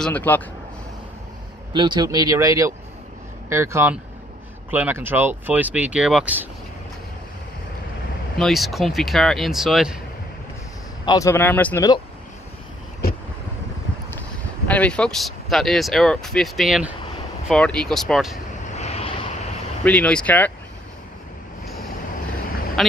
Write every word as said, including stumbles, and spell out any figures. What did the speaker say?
On the clock, Bluetooth media radio, aircon, climate control, five speed gearbox. Nice comfy car inside. Also have an armrest in the middle. Anyway folks, that is our fifteen Ford EcoSport. Really nice car. Any